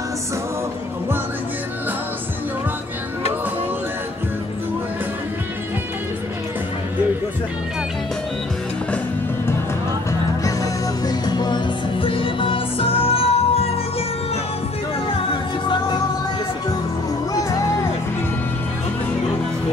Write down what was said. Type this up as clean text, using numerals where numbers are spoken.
Soul. I wanna get lost in your rock and roll and drift away. Here we go, sir. Give me the big ones to free my soul. I wanna get lost in your rock and roll and drift away.